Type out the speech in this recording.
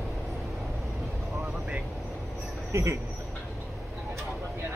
โอ้ยเบรก